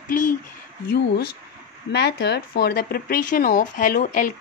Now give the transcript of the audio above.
Used method for the preparation of haloalkanes.